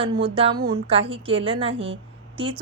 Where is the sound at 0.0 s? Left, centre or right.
Centre.